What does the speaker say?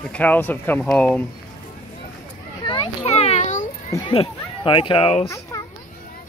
The cows have come home. Hi, cow. Hi, cows. Hi, cow.